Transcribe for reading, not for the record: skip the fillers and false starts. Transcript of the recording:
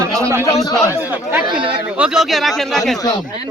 ওকে ওকে, রাখেন রাখেন।